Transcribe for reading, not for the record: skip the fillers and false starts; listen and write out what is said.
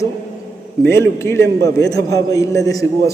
ಮೇಲು ಕೀಳೆಂಬ ಭೇದಭಾವ ಇಲ್ಲದೆ ಸಿಗುವ.